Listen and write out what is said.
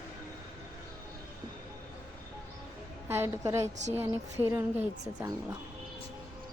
Add करायची आणि फिरून घ्यायचं चांगलं.